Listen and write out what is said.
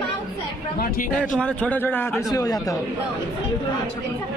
हाँ ठीक है। तुम्हारे छोटा छोटा हाथ इसलिए हो जाता है।